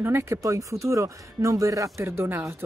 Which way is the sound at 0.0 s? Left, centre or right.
Right.